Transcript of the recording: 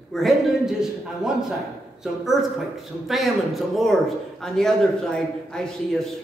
We're heading into, on one side, some earthquakes, some famine, some wars. On the other side, I see us.